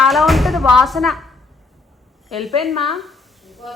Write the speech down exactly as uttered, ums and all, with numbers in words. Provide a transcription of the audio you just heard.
చాలా ఉంటుంది వాసన. వెళ్ళిపోయింది మా.